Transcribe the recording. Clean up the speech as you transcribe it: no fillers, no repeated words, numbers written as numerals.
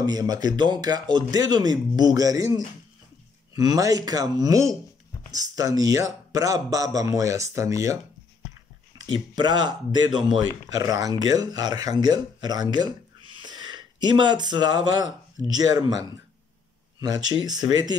Ми е Македонка, од дедо ми Бугарин, мајка му Станија, прабаба моја Станија и прадедо мој Рангел, Архангел, Рангел, имаат слава Џерман. Значи, Свети.